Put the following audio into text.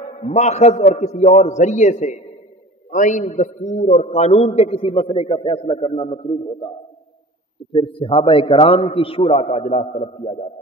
माखज़ और किसी और ज़रिए से आइन, दस्तूर और कानून के किसी मसले का फैसला करना मतलूब होता तो फिर सहाबा कराम की शूरा का अजलास तलब किया जाता।